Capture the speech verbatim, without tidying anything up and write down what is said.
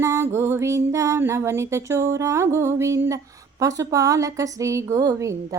Govinda Navanitha చోరా Govinda పశుపాలక Shri Govinda.